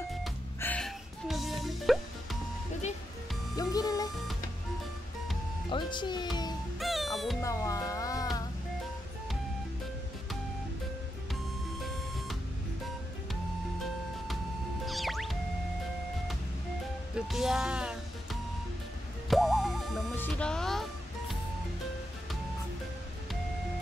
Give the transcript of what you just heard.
미안해. 루디, 용기를 내. 옳지. 아, 못 나와. 루디야, 너무 싫어?